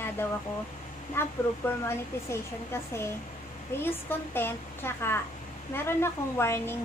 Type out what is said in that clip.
Daw ako na-approve for monetization kasi reuse content, tsaka meron akong warning.